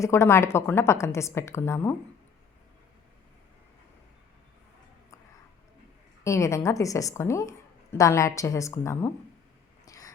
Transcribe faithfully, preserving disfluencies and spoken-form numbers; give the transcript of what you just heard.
ఇది కూడా మాడిపోకుండా పక్కన తీసి పెట్టుకుందాము. ఈ విధంగా తీసేసుకొని దానిలో యాడ్ చేసేసుకుందాము.